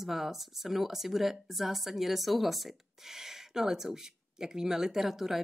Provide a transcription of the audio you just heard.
Z vás se mnou asi bude zásadně nesouhlasit. No ale co už, jak víme, literatura je